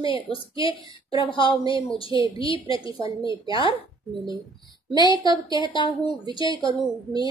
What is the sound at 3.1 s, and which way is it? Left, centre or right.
Speech, centre.